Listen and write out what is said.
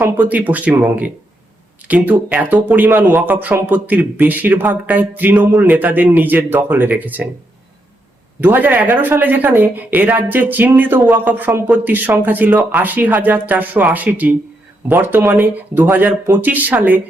সম্পত্তি পশ্চিমবঙ্গে, কিন্তু এত পরিমাণ ওয়াকফ সম্পত্তির বেশিরভাগটাই তৃণমূল নেতাদের নিজের দখলে রেখেছেন। 2011 সালে যেখানে এ রাজ্যে চিহ্নিত ওয়াকফ সম্পত্তির সংখ্যা ছিল 80,480টি, বর্তমানে 2025 সালে